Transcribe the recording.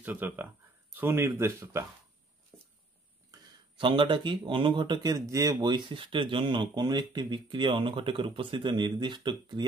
সুনির্দিষ্টতা। সংজ্ঞাটা কি? অনুঘটকের যে বৈশিষ্ট্যের জন্য কোনো একটি বিক্রিয়া অনুঘটকের উপস্থিতিতে নির্দিষ্ট ক্রিয়া।